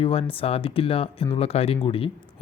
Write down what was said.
ചെയ്യുവാൻ സാധിക്കില്ല എന്നുള്ള കാര്യം കൂടി.